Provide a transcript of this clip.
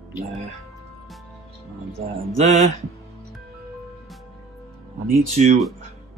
There, and there, and there. I need to.